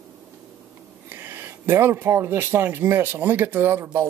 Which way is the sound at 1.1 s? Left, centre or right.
Right.